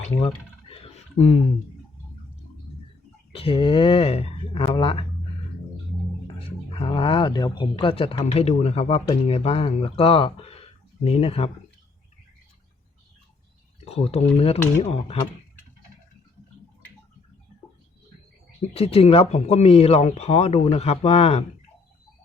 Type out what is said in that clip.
ครับ โอเค เอาละ เอาละเดี๋ยวผมก็จะทำให้ดูนะครับว่าเป็นยังไงบ้าง แล้วก็ นี้นะครับ ขูดตรงเนื้อตรงนี้ออกครับ ที่จริงแล้วผมก็มีลองเพาะดูนะครับว่า